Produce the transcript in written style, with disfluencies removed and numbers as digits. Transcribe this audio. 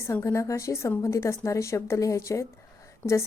संगणकाशी संबंधित असणारे शब्द लिहायचे आहेत, जसे.